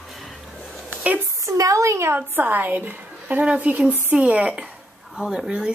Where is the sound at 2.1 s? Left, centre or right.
Right.